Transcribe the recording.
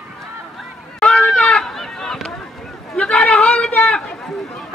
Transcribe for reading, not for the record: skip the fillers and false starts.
Hurry back! You gotta hurry back!